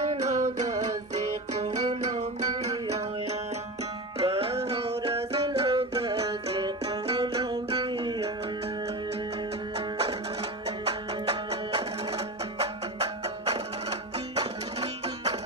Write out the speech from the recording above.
نو دزی قلم می‌آید، بهار از نو دزی قلم می‌آید.